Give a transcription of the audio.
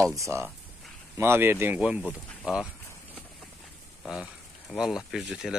Aldısa. Mənə verdiyin qoyun budur. Bax. Bax. Vallah bir cüt elə.